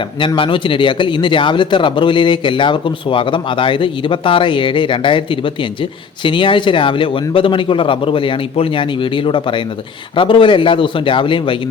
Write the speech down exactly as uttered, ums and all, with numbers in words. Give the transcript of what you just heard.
ഞാൻ മനോജ് നെടിയാക്കൽ. ഇന്ന് രാവിലത്തെ റബ്ബർ വിലയിലേക്ക് എല്ലാവർക്കും സ്വാഗതം. അതായത് ഇരുപത്താറ് ഏഴ് രണ്ടായിരത്തി ഇരുപത്തിയഞ്ച് ശനിയാഴ്ച രാവിലെ ഒൻപത് മണിക്കുള്ള റബ്ബർ വിലയാണ് ഇപ്പോൾ ഞാൻ ഈ വീഡിയോയിലൂടെ പറയുന്നത്. റബ്ബർ വില എല്ലാ ദിവസവും രാവിലെയും വൈകുന്നേരവും.